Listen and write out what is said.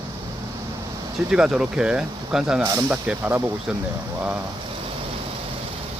치즈가 저렇게 북한산을 아름답게 바라보고 있었네요. 와.